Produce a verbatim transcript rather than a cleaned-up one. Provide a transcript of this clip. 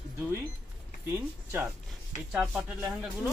দুই তিন চার, এই চার পাটের লেহেঙ্গাগুলো।